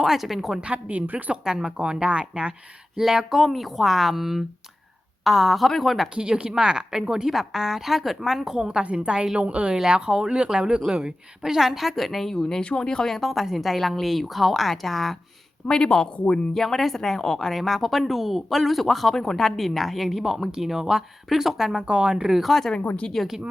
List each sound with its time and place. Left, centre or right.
0.0 s a woman's voice: centre
0.6 s speech: right
1.3 s a woman's voice: centre
2.9 s speech: centre
6.1 s a woman's voice: right; by 8.5 s centre
8.5 s a woman's voice: right; by 12.6 s centre
12.6 s speech: left; by 15.2 s centre
15.6 s speech: left
16.6 s a woman's voice: centre
21.8 s a woman's voice: right
22.1 s a woman's voice: centre
22.4 s speech: centre